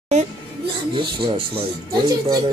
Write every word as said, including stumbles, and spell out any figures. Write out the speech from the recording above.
This flashlight way better.